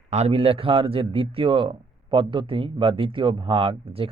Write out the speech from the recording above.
আরবি লেখার যে দ্বিতীয় পদ্ধতি বা দ্বিতীয় ভাগ।